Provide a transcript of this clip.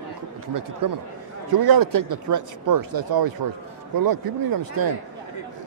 convicted criminal. So we got to take the threats first. That's always first. But look, people need to understand.